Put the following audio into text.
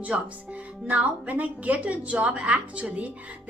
Jobs. Now, when I get a job, actually,